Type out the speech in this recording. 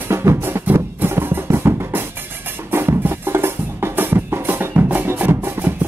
(no speech)